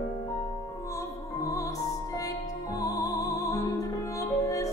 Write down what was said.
Vaste et tendre.